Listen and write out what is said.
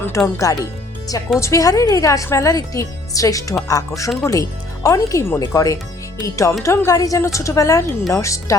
টমটম গাড়ি, যা কোচবিহারের এই রাসমেলার একটি শ্রেষ্ঠ আকর্ষণ বলেই অনেকেই মনে করে। এই টমটম গাড়ি যেন ছোটবেলার।